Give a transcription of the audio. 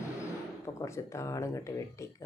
അപ്പോൾ കുറച്ച് താളിങ്ങോട്ട് വെട്ടിക്കുക.